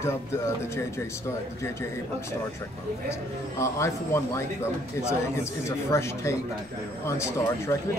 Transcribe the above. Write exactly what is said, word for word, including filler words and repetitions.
Dubbed uh, the J J Star, the J J Abrams Star Trek movies. Uh, I, for one, like them. It's a it's, it's a fresh take on Star Trek. And it